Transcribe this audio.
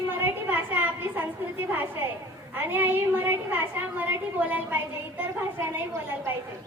मराठी भाषा आपली संस्कृती भाषा आहे आणि ही मराठी भाषा मराठी बोलायला पाहिजे, इतर भाषा नाही बोलायला पाहिजे.